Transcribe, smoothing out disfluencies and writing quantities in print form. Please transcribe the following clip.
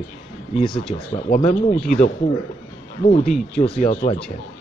一是90块。我们目的就是要赚钱。